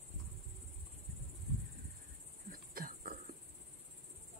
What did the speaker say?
Вот так.